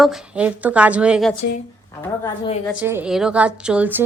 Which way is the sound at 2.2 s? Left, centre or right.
Centre.